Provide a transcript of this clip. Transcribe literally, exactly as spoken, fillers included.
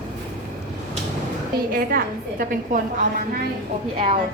ซี เอส อ่ะ จะเป็นคนเอามาให้ O P L.